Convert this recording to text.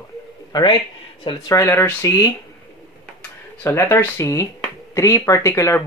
Alright, so let's try letter C. So letter C, three particular